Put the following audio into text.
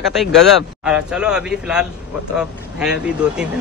कहते गजब। और चलो अभी फिलहाल वो तो अब है अभी 2-3 दिन।